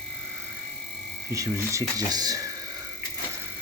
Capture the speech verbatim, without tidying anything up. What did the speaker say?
Fişimizi çekeceğiz.